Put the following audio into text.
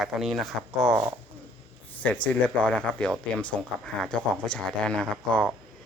ตอนนี้นะครับก็ เสร็จสิ้นเรียบร้อยนะครับ เดี๋ยวเตรียมส่งกลับหาเจ้าของไฟฉายได้นะครับ ก็